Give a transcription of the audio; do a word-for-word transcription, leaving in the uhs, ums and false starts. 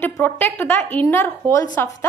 It protect the inner holes of the.